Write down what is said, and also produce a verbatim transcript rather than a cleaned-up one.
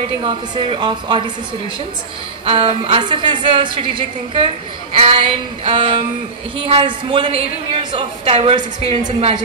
Operating Officer of Odyssey Solutions. Um, Asif is a strategic thinker and um, he has more than eighteen years of diverse experience in managing.